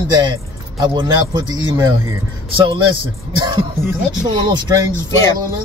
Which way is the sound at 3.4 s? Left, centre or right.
Centre.